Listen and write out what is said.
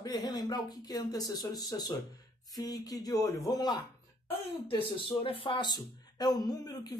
Relembrar o que é antecessor e sucessor. Fique de olho, vamos lá. Antecessor é fácil, é o número que